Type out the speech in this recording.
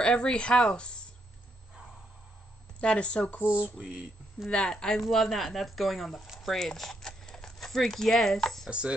Every house. That is so cool. Sweet. That, I love that. That's going on the fridge. Freak yes. That's it.